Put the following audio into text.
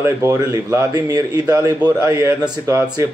Borili Vladimir i Dalibor, a jedna situacija.